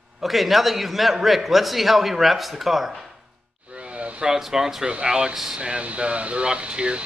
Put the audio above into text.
Okay, now that you've met Rick, let's see how he wraps the car. We're a proud sponsor of Alex and the Rocketeer.